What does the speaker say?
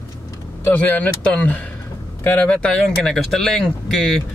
Tosiaan nyt on käydä vetää jonkinnäköistä lenkkiä.